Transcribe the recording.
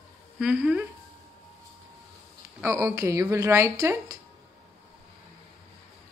Mm-hmm. Oh, okay. You will write it?